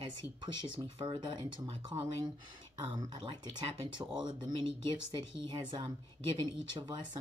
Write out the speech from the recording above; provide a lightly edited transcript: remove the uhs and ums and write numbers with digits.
As he pushes me further into my calling. I'd like to tap into all of the many gifts that he has given each of us.